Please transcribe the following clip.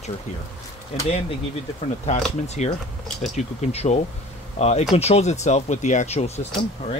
Here. And then they give you different attachments here that you could control. It controls itself with the actual system, all right?